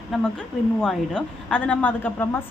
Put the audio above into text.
நமக்கு ரிமூவ் ஆகிடும். அதை நம்ம அதுக்கப்புறமா.